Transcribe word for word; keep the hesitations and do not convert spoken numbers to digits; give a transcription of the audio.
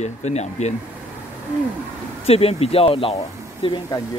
分两边。嗯，这边比较老啊，这边感觉。